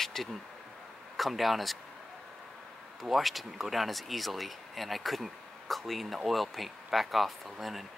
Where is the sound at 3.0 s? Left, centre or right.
Centre.